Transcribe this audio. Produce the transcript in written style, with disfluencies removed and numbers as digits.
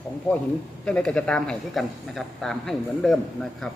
ของพ่อหินจังไดก็จะตามให้คือกันนะครับ ตามให้เหมือนเดิมนะครับ